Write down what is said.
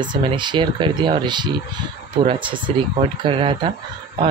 से मैंने शेयर कर दिया और ऋषि पूरा अच्छे से रिकॉर्ड कर रहा था। और।